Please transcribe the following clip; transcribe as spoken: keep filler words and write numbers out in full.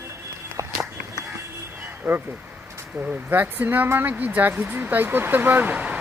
ওকে, তো ভ্যাকসিন নেওয়া মানে কি যা কিছু তাই করতে পারবে?